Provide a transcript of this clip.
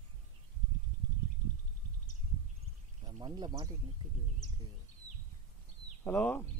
மண்ணில் மாட்டிட்டு நிற்குது. ஹலோ.